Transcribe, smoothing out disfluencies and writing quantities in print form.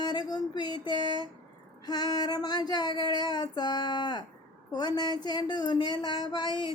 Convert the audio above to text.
गुंफिते हार माझ्या गळ्याचा, कोण चेंडू नेला बाई.